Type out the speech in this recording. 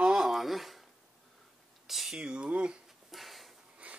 On to.